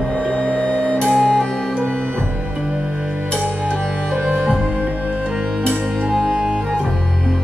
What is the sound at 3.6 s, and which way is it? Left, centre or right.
Music, left.